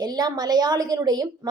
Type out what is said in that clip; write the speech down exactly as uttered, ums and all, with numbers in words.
എല്ലാ മലയാളികളുടെയും.